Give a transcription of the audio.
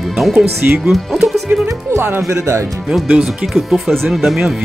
Não consigo. Não tô conseguindo nem pular, na verdade. Meu Deus, o que que eu tô fazendo da minha vida?